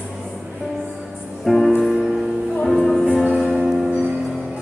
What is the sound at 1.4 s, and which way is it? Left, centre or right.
Music, centre.